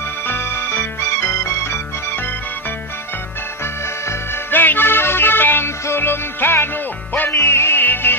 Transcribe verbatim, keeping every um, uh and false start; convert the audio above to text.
Vengo di tanto lontano, o mi.